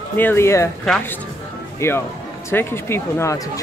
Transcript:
Nearly crashed. Yo, Turkish people know how to